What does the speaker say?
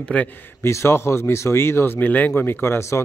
Mis ojos, mis oídos, mi lengua y mi corazón.